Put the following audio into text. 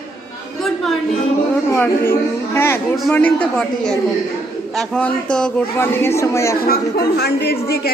Good morning. Good morning. হ্যাঁ, good morning তো বটেই। এখন তো গুড মর্নিংয়ের সময় এখন। 100 যে।